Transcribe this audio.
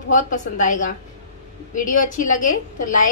बहुत पसंद आएगा। वीडियो अच्छी लगे तो लाइक।